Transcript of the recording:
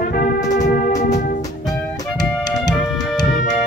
(no speech)